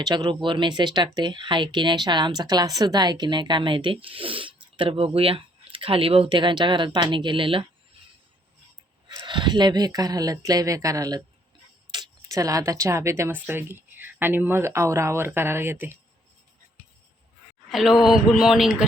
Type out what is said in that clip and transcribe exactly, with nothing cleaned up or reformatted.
च्या ग्रुपवर मेसेज टाकते, आहे की नाही शाळा. आमचा क्लाससुद्धा आहे की नाही काय माहिती. तर बघूया. खाली बहुतेकांच्या घरात पाणी गेलेलं. लय बेकार हालत, लय बेकार हालत. चला, आता चहा पिते मस्तपैकी आणि मग आवरावर करायला घेते. Hello, good morning.